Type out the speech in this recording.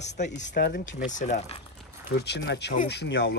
Aslında isterdim ki mesela hırçınla çavuşun yavruları.